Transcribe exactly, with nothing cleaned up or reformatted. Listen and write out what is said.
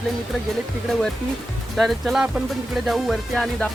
आपले मित्र गेले तिकडे वरती, तर चला आपण पण तिकडे जाऊ वरती आणि दाखवू.